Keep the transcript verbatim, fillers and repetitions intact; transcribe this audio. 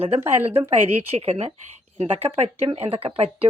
പലതും പലതും പരീക്ഷിക്കുന്നു. എന്തൊക്കെ പറ്റും എന്തൊക്കെ പറ്റും.